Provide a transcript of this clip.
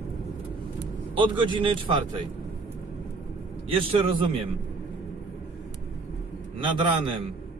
Od godziny 4. Jeszcze rozumiem. Nad ranem.